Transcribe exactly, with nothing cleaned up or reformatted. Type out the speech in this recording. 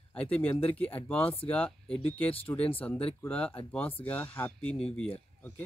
అయితే మీ అందరికీ అడ్వాన్స్గా ఎడ్యుకేట్ స్టూడెంట్స్ అందరికీ కూడా అడ్వాన్స్గా happy new year. Okay.